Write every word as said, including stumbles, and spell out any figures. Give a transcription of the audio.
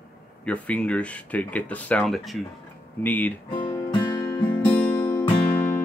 your fingers to get the sound that you need.